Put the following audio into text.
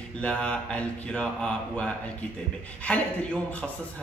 للقراءة والكتابة. حلقة اليوم خصصها.